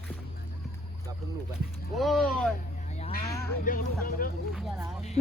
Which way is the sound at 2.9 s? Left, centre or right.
Left.